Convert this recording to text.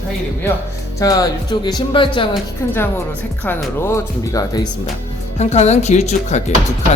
타일이고요. 자, 이쪽에 신발장은 키 큰 장으로 3칸으로 준비가 되어 있습니다. 한 칸은 길쭉하게, 두 칸.